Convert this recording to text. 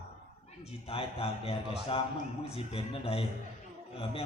มึงสิตายตากแดดก็ซ่างมึง มึงสิเป็นแนวใด แม